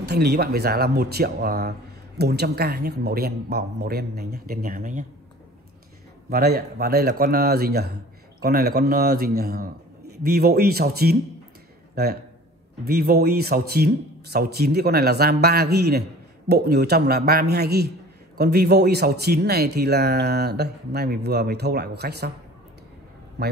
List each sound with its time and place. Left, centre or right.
0.0 s speech: right
6.3 s speech: right
11.9 s speech: right
23.4 s a man's voice: right